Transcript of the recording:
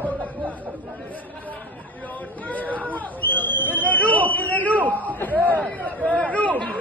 In the roof, in the roof! In the roof!